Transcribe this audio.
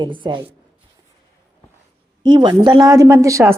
తెలిసాయి. ఈ వందలాది మంది.